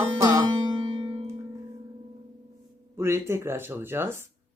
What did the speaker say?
Fa. Burayı tekrar çalacağız.